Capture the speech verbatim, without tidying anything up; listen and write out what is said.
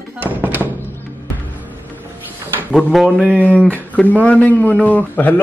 Good morning. Good morning Monu. Hello.